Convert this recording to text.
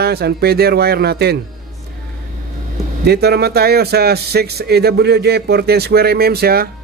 And feeder wire natin. Dito naman tayo sa 6 AWG, 14 square mm siya.